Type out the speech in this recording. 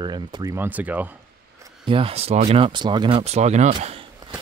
And 3 months ago. Yeah, slogging up, slogging up, slogging up.